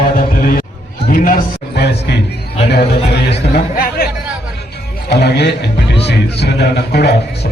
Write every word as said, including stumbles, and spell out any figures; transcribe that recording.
ధన్యవాదాలు తెలియ winners boys కి ధన్యవాదాలు తెలియజేస్తున్నాం. అలాగే ఎంపీటీసీ సురేంద్ర కూడా.